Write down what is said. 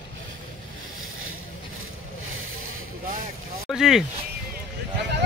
जी।